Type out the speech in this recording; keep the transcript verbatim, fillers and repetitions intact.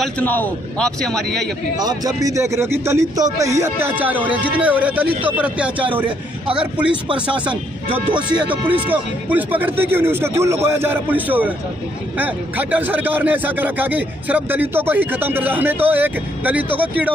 गलत ना हो। आपसे हमारी यही अपील। आप जब भी देख रहे हो कि दलितों पर ही अत्याचार हो रहे हैं, जितने हो रहे हैं दलितों पर अत्याचार हो रहे हैं। अगर पुलिस प्रशासन जो दोषी है तो पुलिस को पुलिस पकड़ती क्यों नहीं, उसको क्यों लुकोया जा रहा पुलिस को? है खट्टर सरकार ने ऐसा कर रखा कि सिर्फ दलितों को ही खत्म कर दिया। हमें तो एक दलितों को कीड़ा।